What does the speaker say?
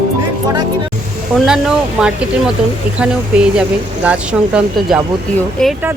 অন্যান্য মার্কেটের মতন এখানেও পেয়ে যাবেন গাছ সংক্রান্ত যাবতীয়। এটা।